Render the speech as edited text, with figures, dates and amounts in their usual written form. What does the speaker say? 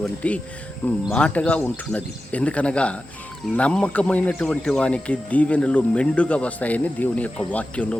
మాటగా ఉంటున్నది. ఎందుకనగా నమ్మకమైనటువంటి వానికి దీవెనలు మెండుగా వస్తాయని దేవుని యొక్క వాక్యంలో.